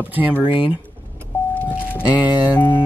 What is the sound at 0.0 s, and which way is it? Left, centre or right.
Speech, right.